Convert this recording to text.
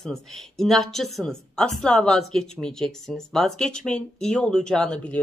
İnatçısınız. Asla vazgeçmeyeceksiniz. Vazgeçmeyin, iyi olacağını biliyorsunuz.